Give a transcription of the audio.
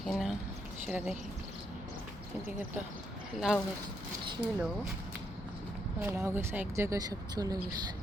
কিনা সেটা দেখি। এদিকে তো লাউ গাছ ছিল, লাউ গাছ এক জায়গায় সব চলে গেছে।